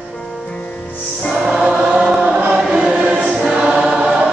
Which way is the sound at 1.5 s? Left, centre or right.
Centre.